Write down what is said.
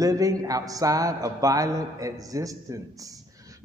Living outside of violent existence.